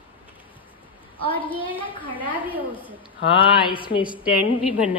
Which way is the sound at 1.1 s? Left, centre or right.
Centre.